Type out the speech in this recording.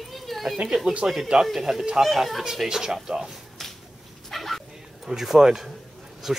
I think it looks like a duck that had the top half of its face chopped off. What'd you find?